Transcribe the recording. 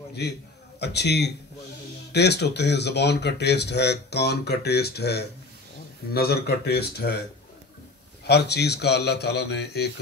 जी अच्छी टेस्ट होते हैं, ज़बान का टेस्ट है, कान का टेस्ट है, नज़र का टेस्ट है, हर चीज़ का अल्लाह ताला ने एक।